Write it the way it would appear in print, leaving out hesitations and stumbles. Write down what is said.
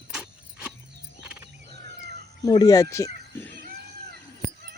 மூடியாச்சு.